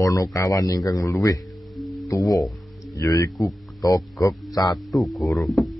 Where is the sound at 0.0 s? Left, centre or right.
Left.